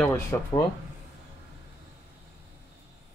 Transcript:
Białe światło.